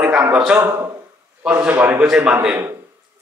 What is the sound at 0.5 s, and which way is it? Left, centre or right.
Speech, right.